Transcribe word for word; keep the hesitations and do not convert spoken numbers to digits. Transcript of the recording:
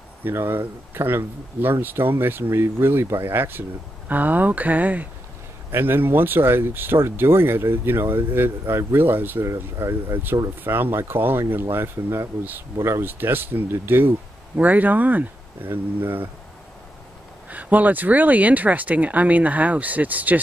You know, I kind of learned stonemasonry really by accident. Okay. And then once I started doing it, it you know, it, I realized that I, I sort of found my calling in life, and that was what I was destined to do. Right on. And uh, Well, it's really interesting. I mean, the house, it's just.